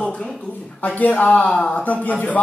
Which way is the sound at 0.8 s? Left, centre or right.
Left.